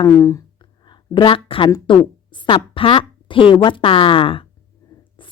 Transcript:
Rakkhantu sabbadevatā.